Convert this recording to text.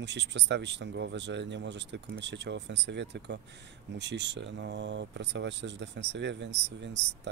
Musisz przestawić tą głowę, że nie możesz tylko myśleć o ofensywie, tylko musisz no, pracować też w defensywie, więc.